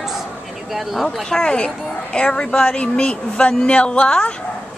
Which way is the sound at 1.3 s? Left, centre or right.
Centre.